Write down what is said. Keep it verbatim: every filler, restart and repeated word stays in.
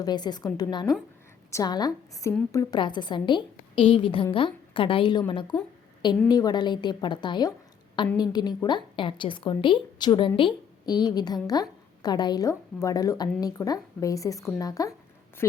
వేసేసుకుంటున్నాను. చాలా simple process అండి. ఈ విధంగా కడాయిలో మనకు ఎన్ని వడలైతే పడతాయో అన్నింటినీ కూడా యాడ్ చేసుకోండి. చూడండి, ఈ విధంగా కడాయిలో వడలు అన్నీ కూడా వేసేసుకున్నాక.